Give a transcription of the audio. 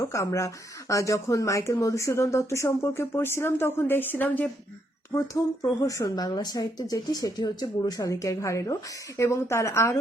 আমরা যখন মাইকেল মধুসূদন দত্ত সম্পর্কে পড়ছিলাম তখন দেখছিলাম যে প্রথম প্রহসন বাংলা সাহিত্যে যেটি, সেটি হচ্ছে বুড়ো শালিকের ঘাড়েরও, এবং তার আরো